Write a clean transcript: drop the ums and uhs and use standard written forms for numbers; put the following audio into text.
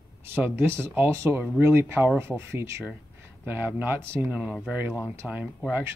So this is also a really powerful feature that I have not seen in a very long time, or actually.